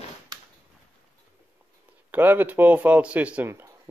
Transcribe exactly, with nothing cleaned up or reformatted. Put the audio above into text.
Gotta have a twelve volt system.